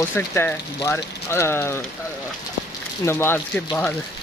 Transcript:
हो सकता है बाहर नमाज के बाद।